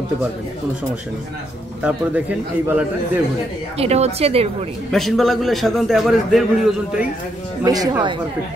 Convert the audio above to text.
করতে পারবেন, কোনো সমস্যা নেই। তারপরে দেখেন এই বালাটা 1.5 ভরি। এটা হচ্ছে 1.5 ভরি। মেশিন বালাগুলো সাধারণত অ্যাভারেজ 1.5 ভরি ওজনটাই বেশি হয়। পারফেক্ট।